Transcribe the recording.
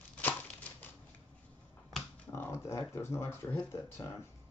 Oh, what the heck? There's no extra hit that time.